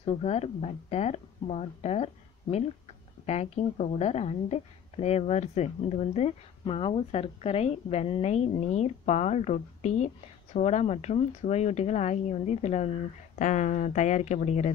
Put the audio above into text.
Sugar, butter, water, milk, baking powder and flavours. இது வந்து மாவு, சர்க்கரை, வெண்ணெய், நீர், பால், ரொட்டி, சோடா மற்றும் சுவையூட்டிகள் ஆகிய வந்து இதில் தயாரிக்கப்படுகிறது.